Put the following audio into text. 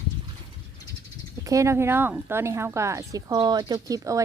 โอเคเนาะพี่น้อง ตอนนี้เราก็สิขอจบคลิปเอาไว้